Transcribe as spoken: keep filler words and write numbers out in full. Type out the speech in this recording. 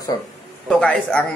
So guys, ang.